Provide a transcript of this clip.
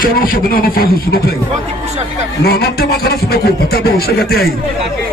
Não sobe, não, não faz isso, não pega. Não, não tem mais, não se preocupa, tá bom, chega até aí.